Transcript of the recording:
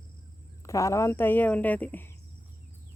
కాలం అంతా అయ్యే ఉండేది.